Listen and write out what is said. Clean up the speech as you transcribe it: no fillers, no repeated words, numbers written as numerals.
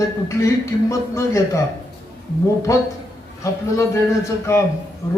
कुठलीही किंमत न घेता मोफत आपल्याला देण्याचं काम.